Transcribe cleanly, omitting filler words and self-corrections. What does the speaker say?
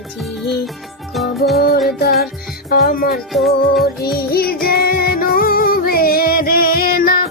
খবরদার আমার তরি যেন বেড়ে না।